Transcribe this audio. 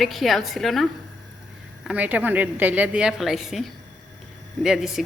খেয়াল ছিল না, আমি এটা মানে ডাইলা দিয়া ফেলাইছি, দিয়ে দিছি।